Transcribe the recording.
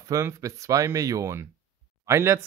Bis 2 Millionen. Mein letzter